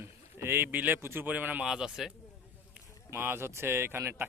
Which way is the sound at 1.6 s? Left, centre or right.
Centre.